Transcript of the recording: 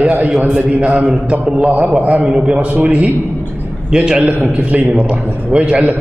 يا أيها الذين آمنوا اتقوا الله وآمنوا برسوله يجعل لكم كفلين من رحمته ويجعل لكم.